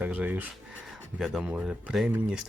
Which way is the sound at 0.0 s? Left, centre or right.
Centre.